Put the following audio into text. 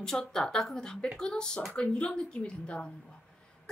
멈췄다. 나 그냥 담배 끊었어. 약간 이런 느낌이 된다라는 거야.